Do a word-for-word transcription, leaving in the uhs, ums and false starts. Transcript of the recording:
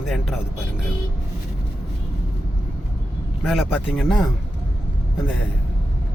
வந்து என்ட்ரு ஆகுது பாருங்கள். மேலே பார்த்தீங்கன்னா அந்த.